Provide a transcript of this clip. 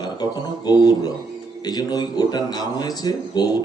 আর কখনো গৌর রং। এই জন্য ওটার নাম হয়েছে গৌর।